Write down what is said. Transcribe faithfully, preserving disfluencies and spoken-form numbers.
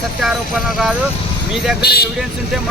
సత్య ఆరోపణలు కాదు. మీ దగ్గర ఎవిడెన్స్ ఉంటే.